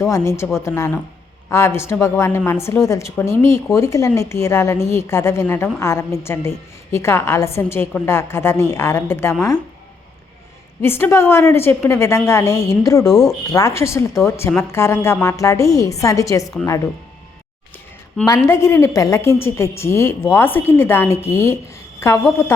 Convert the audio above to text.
అందించబోతున్నాను. ఆ విష్ణు భగవాన్ని మనసులో తలుచుకొని మీ కోరికలన్నీ తీరాలని ఈ కథ వినడం ఆరంభించండి. ఇక ఆలస్యం చేయకుండా కథని ఆరంభిద్దామా? విష్ణు భగవానుడు చెప్పిన విధంగానే ఇంద్రుడు రాక్షసులతో చమత్కారంగా మాట్లాడి సంధి చేసుకున్నాడు. మందగిరిని పెల్లకించి తెచ్చి వాసుకిని దానికి కవ్వపు.